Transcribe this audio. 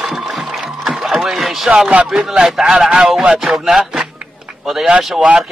Waxa weeye, insha Allah, biidni Illahi tacaala, caawa waa joognaa, odayaasha waa.